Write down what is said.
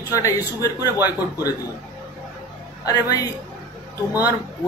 কিছু একটা ইস্যু বের করে বয়কট করে দিল। আরে ভাই, তোমার।